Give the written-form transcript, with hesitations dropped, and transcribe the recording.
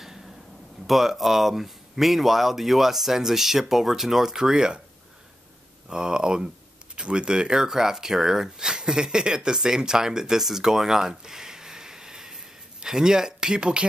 But meanwhile, the U.S. sends a ship over to North Korea with the aircraft carrier at the same time that this is going on. And yet, people can't.